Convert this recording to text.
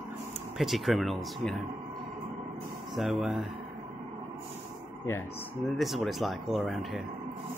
Petty criminals, you know. So, yes, this is what it's like all around here.